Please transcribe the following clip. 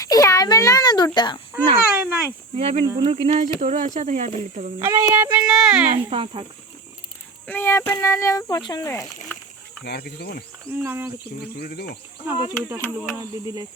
Hair band না না দুটা। না, হেয়ার ব্যান্ড বুনুর কিনা হয়েছে, তোরও আছে, তো হেয়ার ব্যান্ড নিতে হবে না। আমার হেয়ার ব্যান্ড না। না, তা থাক। আমি হেয়ার ব্যান্ড না হলে আমার পছন্দ হয়েছে। আর কিছু দেবো না? না, আমি আর কিছু চুড়ি চুড়ি দেবো? না গো, চুড়িটা এখন নেবো না, দিদি।